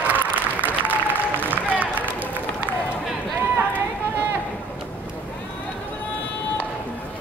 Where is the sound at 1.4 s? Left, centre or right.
Right.